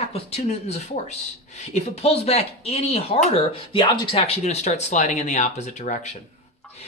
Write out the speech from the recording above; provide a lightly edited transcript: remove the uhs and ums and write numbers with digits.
With 2 newtons of force. If it pulls back any harder, the object's actually going to start sliding in the opposite direction.